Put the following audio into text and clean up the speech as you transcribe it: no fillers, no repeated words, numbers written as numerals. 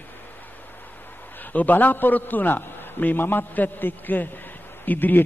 ඔහු බලාපොරොත්තු වුණා මේ මමත්වයත් එක්ක ඉදිරියට.